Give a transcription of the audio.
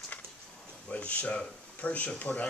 Was a person put